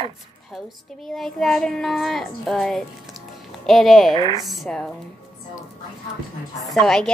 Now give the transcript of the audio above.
It's supposed to be like that or not, but it is, so I guess.